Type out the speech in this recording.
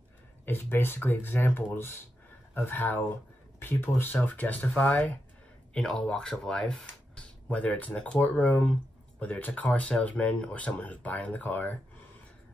It's basically examples of how people self-justify in all walks of life, whether it's in the courtroom, whether it's a car salesman or someone who's buying the car.